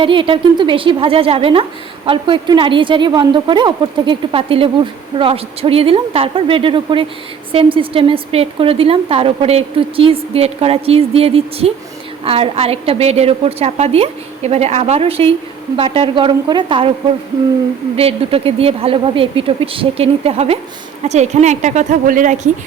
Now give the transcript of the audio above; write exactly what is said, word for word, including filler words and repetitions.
এটা কিন্তু বেশি ভাজা যাবে না, অল্প একটু নাড়িয়ে চাড়িয়ে বন্ধ করে ওপর থেকে একটু পাতিলেবুর রস ছড়িয়ে দিলাম। তারপর ব্রেডের ওপরে সেম সিস্টেমে স্প্রেড করে দিলাম। তার ওপরে একটু চিজ, গ্রেট করা চিজ দিয়ে দিচ্ছি। আর আরেকটা ব্রেডের ওপর চাপা দিয়ে এবারে আবারও সেই বাটার গরম করে তার উপর ব্রেড দুটোকে দিয়ে ভালোভাবে এপিট ওপিট সেঁকে নিতে হবে। আচ্ছা, এখানে একটা কথা বলে রাখি।